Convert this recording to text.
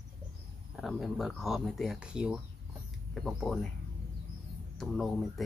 អត់មានអំបិលក្រហមនេះទេអាខៀវទេបងប្អូននេះទំនងមែនទេ។